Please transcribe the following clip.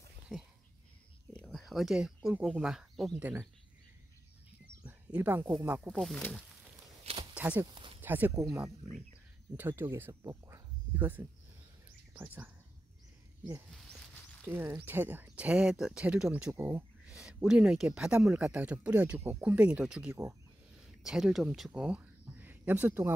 어제 꿀고구마 뽑은 데는, 일반 고구마 뽑은 데는 자색 고구마 저쪽에서 뽑고, 이것은 벌써 이제 재를 좀 주고, 우리는 이렇게 바닷물을 갖다가 좀 뿌려주고 굼벵이도 죽이고 재를 좀 주고 염소똥하고.